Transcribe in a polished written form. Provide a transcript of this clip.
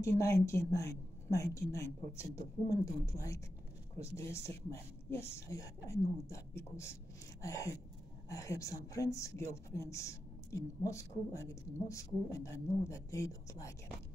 99% of women don't like crossdresser men. Yes, I know that because I have some friends, girlfriends in Moscow. I live in Moscow, and I know that they don't like it.